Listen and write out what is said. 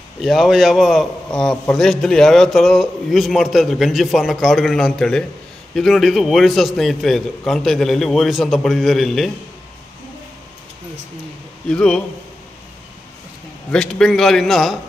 ಯಾವ ಯಾವ ಪ್ರದೇಶದಲ್ಲಿ ಯಾವ್ಯಾವ ಥರ ಯೂಸ್ ಮಾಡ್ತಾಯಿದ್ರು ಗಂಜಿಫಾ ಅನ್ನೋ ಕಾರ್ಡ್ಗಳನ್ನ ಅಂತೇಳಿ. ಇದು ನೋಡಿ, ಇದು ಒರಿಸ್ಸಾ ಸ್ನೇಹಿತರೆ, ಇದು ಕಾಣ್ತಾ ಇದೆಯಲ್ಲ ಇಲ್ಲಿ ಒರಿಸ್ಸಾ ಅಂತ ಬರೆದಿದ್ದಾರೆ ಇಲ್ಲಿ. ಇದು ವೆಸ್ಟ್ ಬೆಂಗಾಲಿನ.